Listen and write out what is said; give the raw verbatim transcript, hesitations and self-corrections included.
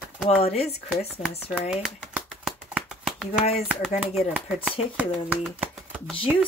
Well, it is Christmas, right? You guys are gonna get a particularly juicy